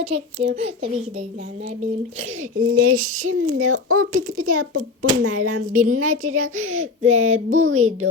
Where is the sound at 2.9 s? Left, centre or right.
Right.